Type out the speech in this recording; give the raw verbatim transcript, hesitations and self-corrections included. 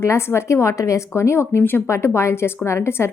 Glass వరకు water వేసుకొని ఒక నిమిషం పాటు బాయిల్ చేసుకున్నారంటే సరి.